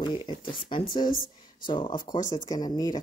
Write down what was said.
It dispenses. So of course it's going to need a